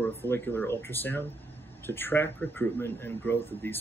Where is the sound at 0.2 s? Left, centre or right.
Centre.